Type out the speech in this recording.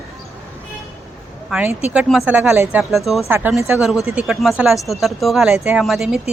आणि तिखट मसाला घालायचा. आपला जो साठवणीचा घरगुती तिखट मसाला असतो तर तो घालायचा. ह्यामध्ये मी